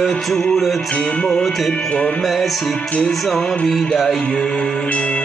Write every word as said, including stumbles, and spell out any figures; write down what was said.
Tout de tes mots, tes promesses et tes envies d'ailleurs.